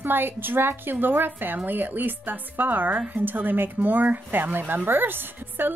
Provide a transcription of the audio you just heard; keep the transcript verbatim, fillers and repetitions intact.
My Draculaura family, at least thus far, until they make more family members. So.